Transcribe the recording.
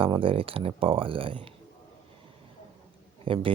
আমাদের এখানে পাওয়া যায়।